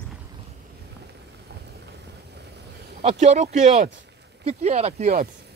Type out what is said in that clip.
Aqui era o que antes? O que que era aqui antes?